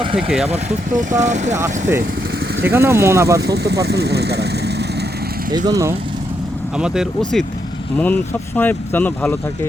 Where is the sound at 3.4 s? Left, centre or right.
Right.